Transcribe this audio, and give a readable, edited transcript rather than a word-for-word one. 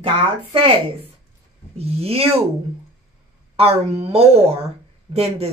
God says you are more than